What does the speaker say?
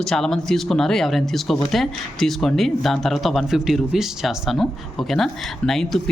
చాలామంది తీసుకున్నారు, ఎవరైనా తీసుకోకపోతే తీసుకోండి. దాని తర్వాత 150 రూపీస్ చేస్తాను, ఓకేనా. 9th.